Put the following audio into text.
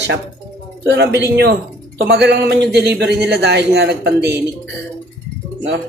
Shop. Ito na bilhin nyo. Tumagal lang naman yung delivery nila dahil nga nag-pandemic. No?